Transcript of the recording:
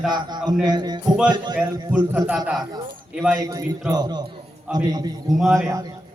અમને ખૂબ જ હેલ્પફુલ થતા હતા એવા એક મિત્ર અમે ગુમાવ્યા.